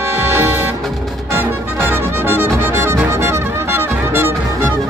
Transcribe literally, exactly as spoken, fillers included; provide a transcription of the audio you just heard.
(no speech)